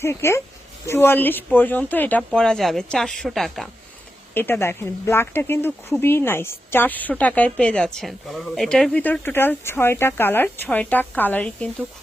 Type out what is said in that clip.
থেকে 44 পর্যন্ত এটা পরা যাবে, 400 টাকা। এটা দেখেন, ব্ল্যাকটা কিন্তু খুবই নাইস, 400 টাকায় পেয়ে যাচ্ছেন। এটার ভিতর টোটাল 6টা কালার, 6টা কালারই কিন্তু।